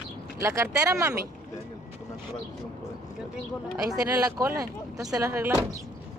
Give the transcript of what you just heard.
La cartera, mami. Yo tengo la Ahí está en la cola, entonces la arreglamos.